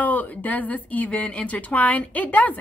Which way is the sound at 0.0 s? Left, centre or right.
Left.